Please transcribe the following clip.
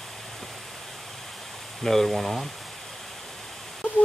Another one on.